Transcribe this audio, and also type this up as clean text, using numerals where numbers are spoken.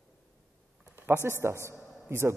Was ist das, dieser